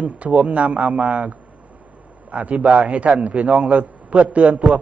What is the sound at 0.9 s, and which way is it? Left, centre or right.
Speech, right.